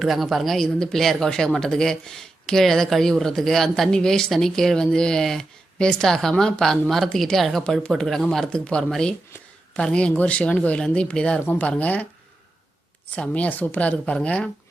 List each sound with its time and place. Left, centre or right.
0.0 s speech: centre
8.4 s speech: centre
13.3 s speech: left